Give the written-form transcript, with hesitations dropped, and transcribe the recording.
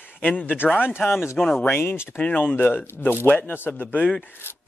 And the drying time is going to range depending on the wetness of the boot.